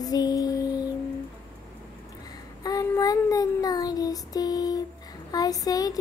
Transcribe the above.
And when the night is deep, I say.